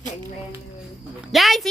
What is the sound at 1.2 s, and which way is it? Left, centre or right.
Speech, centre.